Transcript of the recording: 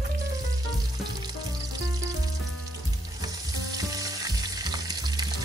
(no speech)